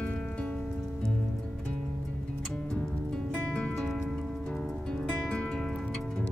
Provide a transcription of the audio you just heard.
(no speech)